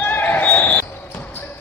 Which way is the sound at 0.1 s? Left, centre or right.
Left.